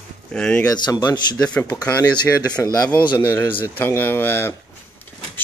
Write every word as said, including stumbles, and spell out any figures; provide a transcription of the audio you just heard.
And you got some bunch of different Pukanias here, different levels, and then there's a tongue uh,